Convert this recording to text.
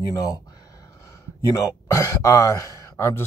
I'm just